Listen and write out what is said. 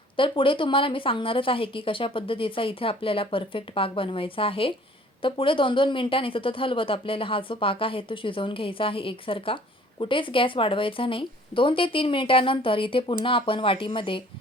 तर पुढे तुम्हाला मी सांगणारच आहे की कशा पद्धतीचा इथे आपल्याला परफेक्ट पाक बनवायचा आहे. तर पुढे 2-2 मिनिटांनी सतत हलवत आपल्याला हा जो पाक आहे तो शिजवून घ्यायचा आहे एकसारखा, कुठेच गॅस वाढवायचा नाही. 2 ते 3 मिनिटांनंतर इथे पुन्हा आपण वाटीमध्ये